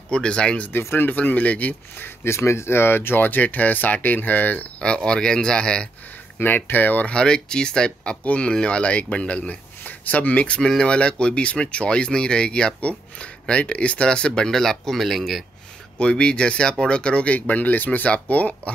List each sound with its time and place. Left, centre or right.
0.1 s speech: centre
2.0 s speech: left
2.3 s speech: left
4.7 s speech: centre
6.3 s speech: left
7.1 s speech: centre
16.0 s speech: left